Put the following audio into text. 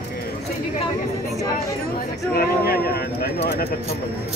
Yeah, and I know another company.